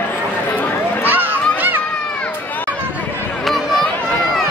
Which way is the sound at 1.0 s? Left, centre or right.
Right.